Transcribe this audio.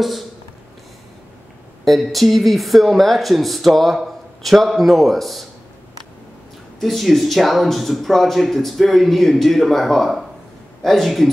And TV film action star Chuck Norris. This year's challenge is a project that's very near and dear to my heart. As you can